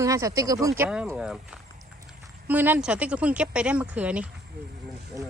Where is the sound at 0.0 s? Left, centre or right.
Centre.